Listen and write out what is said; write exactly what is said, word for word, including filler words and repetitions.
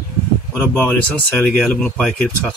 Ora bağlayırsan, səliqəli bunu payk edib çıxartmaq.